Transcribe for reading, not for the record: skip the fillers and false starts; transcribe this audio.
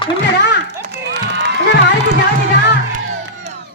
என்னடா என்னடா அழுத்தி சாச்சிட்டா?